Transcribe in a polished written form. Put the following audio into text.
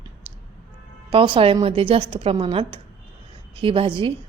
पावसाळ्यामध्ये जास्त प्रमाणात ही भाजी.